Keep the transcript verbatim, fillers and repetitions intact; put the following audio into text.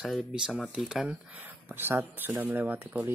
Saya bisa matikan pada saat sudah melewati polisi.